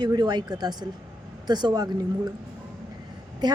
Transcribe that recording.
Video ऐकत असेल तसं वागण्यामुळं. त्या.